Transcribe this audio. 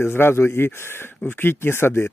Зразу і в квітні садити.